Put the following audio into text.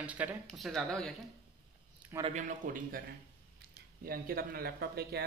Lunch करें, उससे ज़्यादा हो गया क्या? और अभी हम लोग कोडिंग कर रहे हैं। ये अंकित अपना लैपटॉप लेके आया।